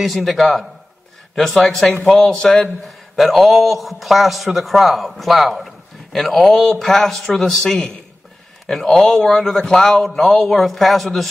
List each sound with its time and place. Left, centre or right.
0.0 s a man's voice: centre